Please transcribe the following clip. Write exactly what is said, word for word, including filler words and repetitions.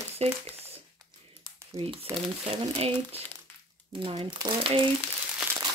Six, three seven seven eight, nine four eight.